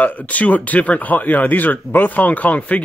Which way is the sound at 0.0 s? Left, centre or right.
Left.